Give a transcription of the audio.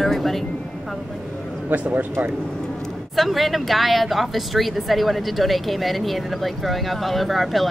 Everybody, probably. What's the worst part? Some random guy off the street that said he wanted to donate came in and he ended up throwing up all over our pillow.